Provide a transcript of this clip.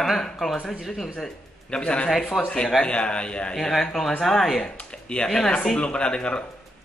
Karena kalau nggak salah Jilet nggak bisa Nggak bisa head voice ya kan? Iya. Ya kan, kalau nggak salah ya. Iya nggak Iya, kayaknya aku sih? Belum pernah dengar.